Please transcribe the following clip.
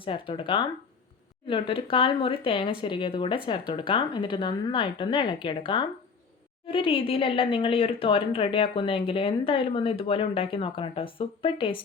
ചേർത്ത് കൊടുക്കാം. ഇതിലോട്ടൊരു കാൽ മുറി തേങ്ങ ചിരകിയത് കൂടെ ചേർത്ത് കൊടുക്കാം. എന്നിട്ട് നന്നായിട്ടൊന്ന് ഇളക്കിയെടുക്കാം. ഒരു രീതിയിലല്ല നിങ്ങൾ ഈ ഒരു തോരൻ റെഡിയാക്കുന്നതെങ്കിൽ എന്തായാലും ഒന്ന് ഇതുപോലെ ഉണ്ടാക്കി നോക്കണം കേട്ടോ. Super taste.